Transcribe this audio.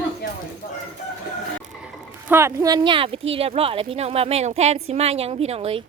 ฮอดเฮือนย่าไปที่เรียบร้อยแล้วพี่น้อง มาแม่น้องแทนสิมาหยังพี่น้องเอ้ย